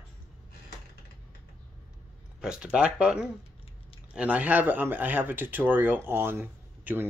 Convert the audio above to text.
Press the back button, and I have a tutorial on doing